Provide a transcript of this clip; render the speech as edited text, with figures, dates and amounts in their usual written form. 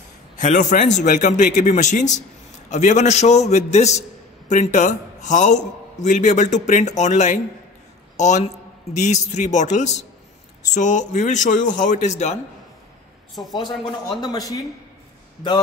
Hello friends, welcome to AKB Machines. We are going to show with this printer how we'll be able to print online on these three bottles. So we will show you how it is done. So first I'm going to on the machine. The